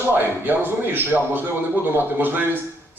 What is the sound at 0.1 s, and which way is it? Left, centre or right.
Speech, right.